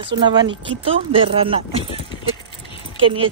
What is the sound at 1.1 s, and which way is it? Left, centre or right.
Speech, centre.